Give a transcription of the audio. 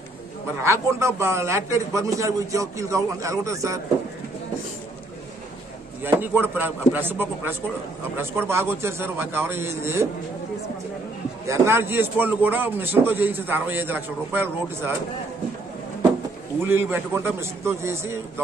మరి రాకుండా laterite permission ఇచ్చే వకీలు కావాలి ఎలా ఉంటుంది సార్? ఇవన్నీ కూడా ప్రెస్ కూడా బాగా వచ్చారు సార్, బాగా కవర్ అయ్యింది. ఎన్ఆర్జీఎస్ పనులు కూడా మిషన్తో చేయించింది 65 లక్షల రూపాయల రోడ్డు సార్. కూలీలు పెట్టకుండా మిషన్తో చేసి.